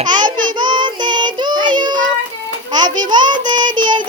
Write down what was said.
Happy birthday to you. Happy birthday, dear.